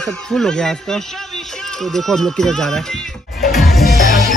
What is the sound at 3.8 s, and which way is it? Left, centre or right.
Music, left.